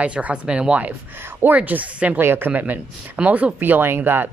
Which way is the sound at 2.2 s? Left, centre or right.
Right.